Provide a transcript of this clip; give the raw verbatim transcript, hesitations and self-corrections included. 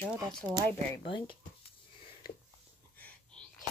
That's the library book.